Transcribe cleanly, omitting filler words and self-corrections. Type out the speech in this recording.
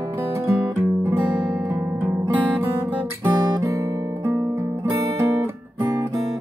(no speech)